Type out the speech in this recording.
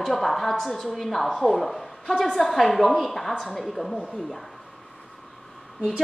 就把它置诸于脑后了，它就是很容易达成的一个目的呀。你就。